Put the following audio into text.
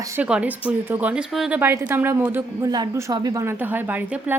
আসছে গণেশ পুজো। তো গণেশ পুজোতে বাড়িতে তো আমরা মোদক লাড্ডু সবই বানাতে হয় বাড়িতে, প্লাস।